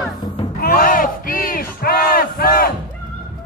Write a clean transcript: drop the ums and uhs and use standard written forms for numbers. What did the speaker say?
Auf die Straße!